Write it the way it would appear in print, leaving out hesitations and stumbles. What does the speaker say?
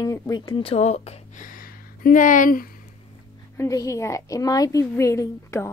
We can talk. And then under here, it might be really dark.